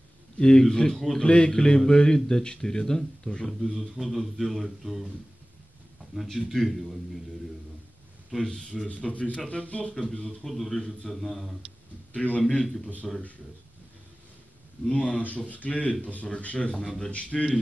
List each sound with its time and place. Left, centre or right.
0.4 s speech: centre
3.4 s speech: centre
6.3 s speech: centre
8.5 s speech: centre
8.8 s speech: left
10.4 s speech: centre
12.1 s speech: left
13.0 s speech: centre
14.9 s speech: left